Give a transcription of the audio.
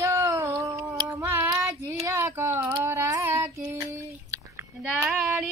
Majhia କରାକି। ଡାଳି।